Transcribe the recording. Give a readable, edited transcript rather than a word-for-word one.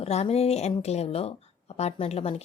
రామినేని ఎన్క్లేవ్లో అపార్ట్మెంట్లో మనకి.